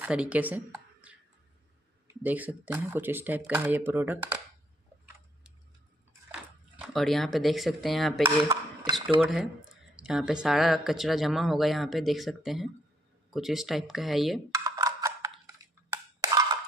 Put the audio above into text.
तरीके से देख सकते हैं, कुछ इस टाइप का है ये प्रोडक्ट। और यहाँ पे देख सकते हैं, यहाँ पे ये स्टोर है, यहाँ पे सारा कचरा जमा होगा, यहाँ पे देख सकते हैं कुछ इस टाइप का है ये।